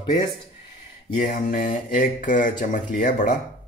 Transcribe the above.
Paste, ये हमने 1 चम्मच लिया है बड़ा।